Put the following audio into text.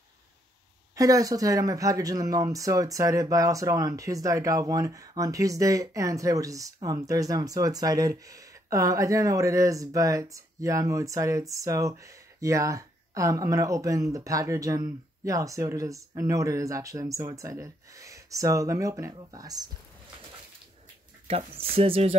Hey guys, so today I got my package in the mail. I'm so excited, but I also got one on Tuesday. I got one on Tuesday and today, which is Thursday. I'm so excited. I didn't know what it is, but yeah, I'm really excited. So yeah, I'm gonna open the package and yeah, I'll see what it is. I know what it is actually. I'm so excited. So let me open it real fast. Got scissors.